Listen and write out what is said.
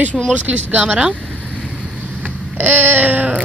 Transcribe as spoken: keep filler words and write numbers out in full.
Μόλις κλείσει την κάμερα. Ε,